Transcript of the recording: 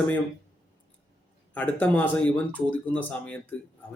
സമയം അടുത്ത മാസം ഇവൻ ചോദിക്കുന്ന സമയത്ത്.